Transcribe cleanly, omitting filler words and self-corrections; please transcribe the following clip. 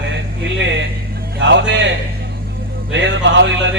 ಇಲ್ಲಿ ಯಾವುದೇ ಭೇದ ಭಾವ ಇಲ್ಲದೆ.